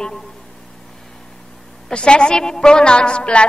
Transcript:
Possessive pronouns plus.